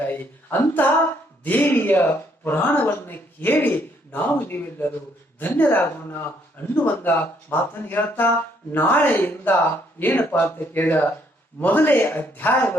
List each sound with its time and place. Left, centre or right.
0.0 s speech: left